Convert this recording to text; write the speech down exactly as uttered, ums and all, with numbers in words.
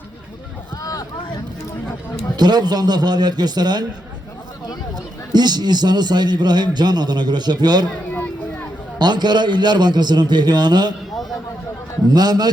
Trabzon'da faaliyet gösteren iş insanı Sayın İbrahim Can adına güreş yapıyor. Ankara İller Bankası'nın pehlivanı Mehmet.